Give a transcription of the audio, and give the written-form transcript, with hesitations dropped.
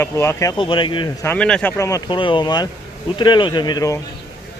આપણું આખે આખું ભરાઈ ગયું છે. સામેના છાપરામાં થોડો એવો માલ ઉતરેલો છે મિત્રો.